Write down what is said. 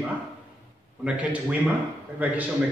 Unaketi wima, kwa hivyo hakikisha.